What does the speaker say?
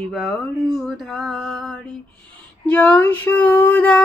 বড়ধারী। Yashoda.